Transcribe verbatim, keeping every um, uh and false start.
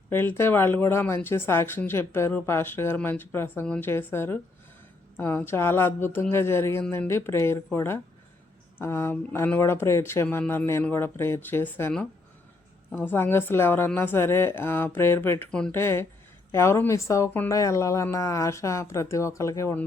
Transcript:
వెళ్తే వాళ్ళు కూడా మంచి సాక్ష్యం చెప్పారు. పాస్టర్ గారు మంచి ప్రసంగం చేశారు. చాలా అద్భుతంగా జరిగిందండి ప్రేయర్ కూడా. నన్ను కూడా ప్రేయర్ చేయమన్నారు, నేను కూడా ప్రేయర్ చేశాను. సంఘస్థులు ఎవరన్నా సరే ప్రేయర్ పెట్టుకుంటే ఎవరు మిస్ అవ్వకుండా వెళ్ళాలన్న ఆశ ప్రతి ఒక్కరికి ఉండాలి.